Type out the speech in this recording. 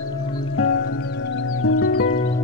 (no speech)